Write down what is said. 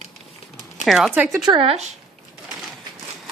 Here, I'll take the trash.